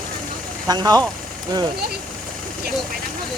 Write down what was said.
ทางเฮาเออ